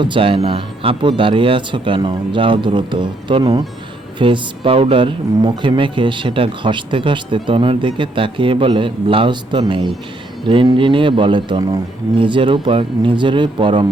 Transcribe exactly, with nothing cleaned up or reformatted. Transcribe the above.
চায় না। আপু, দাঁড়িয়ে আছো কেন? যাও দ্রুত। তনু ফেস পাউডার মুখে মেখে সেটা ঘষতে ঘষতে তনুর দিকে তাকিয়ে বলে, ব্লাউজ তো নেই। রিনরিনিয়ে বলে তনু। নিজের উপর নিজেরই পরম।